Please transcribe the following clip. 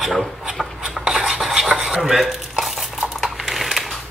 Go. Peppermint.